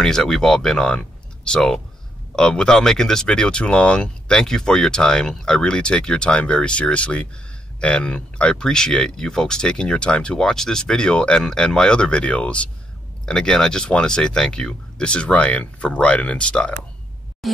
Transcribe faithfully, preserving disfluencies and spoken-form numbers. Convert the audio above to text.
That we've all been on. So uh, without making this video too long, thank you for your time. I really take your time very seriously, and I appreciate you folks taking your time to watch this video and, and my other videos. And again, I just want to say thank you. This is Ryan from Riding in Style.